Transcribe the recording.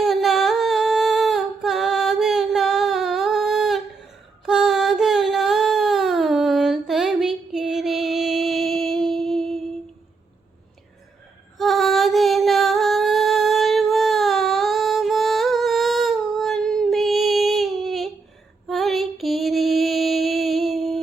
காதலால் காதலால் காதலால் தவிக்கிறேன். ஆதலால் வா வா அன்பே அழைக்கிறேன்.